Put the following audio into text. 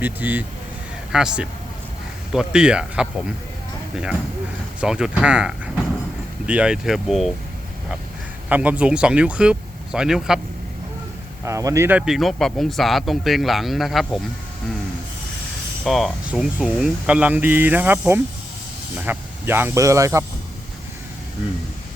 BT 50 ตัวเตี้ยครับผม นี่ฮะ2.5 DI Turbo ครับทำความสูง 2 นิ้วคืบ2นิ้วครับ วันนี้ได้ปีกนกปรับองศาตรงเตงหลังนะครับผม ก็สูงสูงกำลังดีนะครับผม นะครับยางเบอร์อะไรครับ